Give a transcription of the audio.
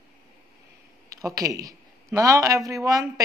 Okay, now everyone.